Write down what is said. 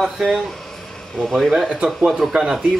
Imagen, como podéis ver, esto es 4K nativo.